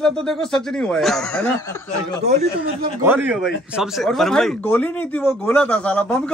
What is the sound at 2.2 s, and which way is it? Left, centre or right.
Speech, right.